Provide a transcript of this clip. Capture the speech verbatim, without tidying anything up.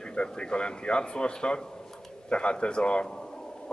Építették a lenti játszóasztalt, tehát ez a